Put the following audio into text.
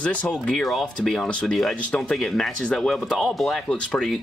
This whole gear off, to be honest with you. I just don't think it matches that well, but the all black looks pretty,